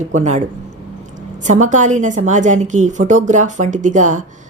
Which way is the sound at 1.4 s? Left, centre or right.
Right.